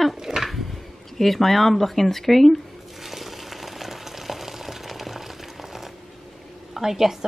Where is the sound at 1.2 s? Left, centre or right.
Centre.